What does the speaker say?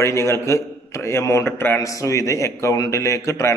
വഴി നിങ്ങൾക്ക് amount transfer ചെയ്ത് അക്കൗണ്ടിലേക്ക്.